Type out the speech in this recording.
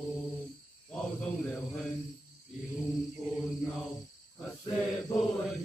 Pao jong leu hen, i hung kon nau, khat seh bou ahi.